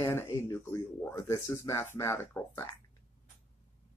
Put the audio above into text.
Than a nuclear war. This is mathematical fact.